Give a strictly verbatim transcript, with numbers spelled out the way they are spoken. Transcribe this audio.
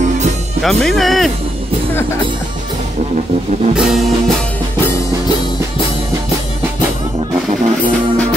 Camine.